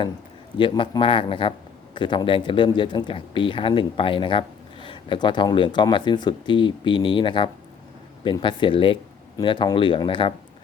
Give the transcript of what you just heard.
เยอะมากๆนะครับ คือทองแดงจะเริ่มเยอะตั้งแต่ปี 51 ไปนะครับ แล้วก็ทองเหลืองก็มาสิ้นสุดที่ปีนี้นะครับ เป็นพระเศียรเล็กเนื้อทองเหลืองนะครับ